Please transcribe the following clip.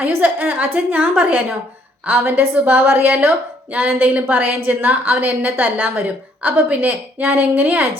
അയ്യോ അച്ഛൻ, ഞാൻ പറയാനോ? അവന്റെ സ്വഭാവം അറിയാലോ. ഞാൻ എന്തെങ്കിലും പറയാൻ ചെന്നാൽ അവൻ എന്നെ തല്ലാൻ വരും. അപ്പൊ പിന്നെ ഞാൻ എങ്ങനെയാ?